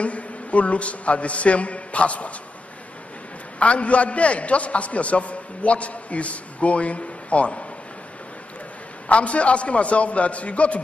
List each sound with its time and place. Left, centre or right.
0.0 s a man's voice: left
3.5 s a man's voice: left
9.1 s a man's voice: left